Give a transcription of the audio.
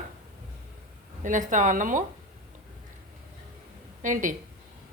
తినేస్తావా అన్నము? ఏంటి?